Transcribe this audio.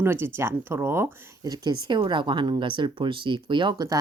무너지지 않도록 이렇게 세우라고 하는 것을 볼 수 있고요. 그